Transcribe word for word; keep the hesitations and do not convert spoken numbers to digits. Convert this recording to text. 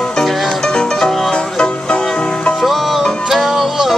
Can't doubt it now. So tell the